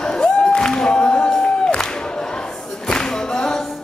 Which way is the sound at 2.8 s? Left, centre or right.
Centre.